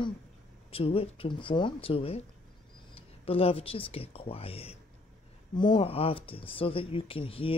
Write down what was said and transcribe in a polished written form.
to it, conform to it. Beloved, just get quiet more often so that you can hear.